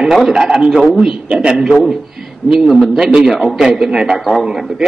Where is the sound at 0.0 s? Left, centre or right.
Centre.